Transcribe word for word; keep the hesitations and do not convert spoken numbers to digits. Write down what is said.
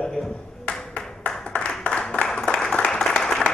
Gracias.